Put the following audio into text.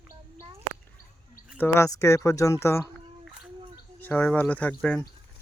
তো আজকে এ পর্যন্ত, সবাই ভালো থাকবেন।